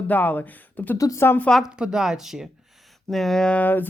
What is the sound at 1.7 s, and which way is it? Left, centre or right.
Speech, centre.